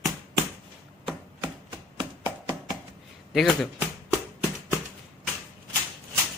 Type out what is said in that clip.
देख सकते हो।